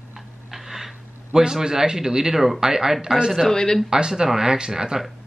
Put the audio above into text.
Wait, so is it actually deleted or I said that deleted. I said that on accident. I thought.